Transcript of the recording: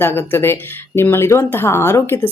ಆಗುತ್ತದೆ. ನಿಮ್ಮಲ್ಲಿರುವಂತಹ ಆರೋಗ್ಯದ.